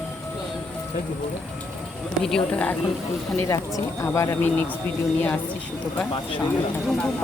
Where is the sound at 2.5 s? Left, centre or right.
Centre.